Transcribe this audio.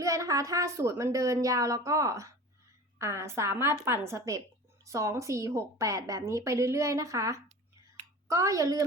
รื่อยๆนะคะ ถ้าสูตรมันเดินยาวแล้วก็ สามารถปั่น step 2 4 6 8 แบบนี้ไปเรื่อยๆนะคะ ก็อย่าลืม